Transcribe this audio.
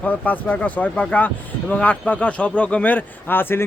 5 পাকা, 6 পাকা এবং 8 পাকা সব রকমের সিলিং।